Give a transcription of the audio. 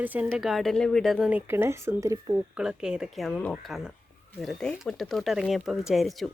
എന്റെ ഗാർഡനിൽ വിടർന്ന് നിൽക്കുന്ന സുന്ദരി പൂക്കളൊക്കെ ഏതൊക്കെയാണെന്ന് നോക്കാമെന്ന്. വെറുതെ മുറ്റത്തോട്ട് ഇറങ്ങിയപ്പോൾ വിചാരിച്ചു.